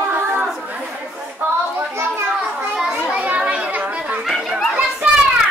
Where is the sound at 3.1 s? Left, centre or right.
Right.